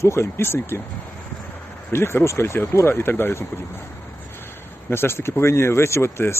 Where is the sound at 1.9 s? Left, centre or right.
Left.